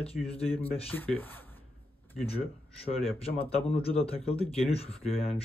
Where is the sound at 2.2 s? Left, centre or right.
Left.